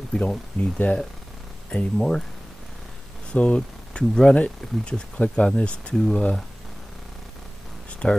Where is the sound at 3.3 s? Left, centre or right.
Centre.